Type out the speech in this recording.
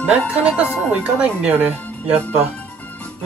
なかなかそうもいかないんだよね、やっぱ。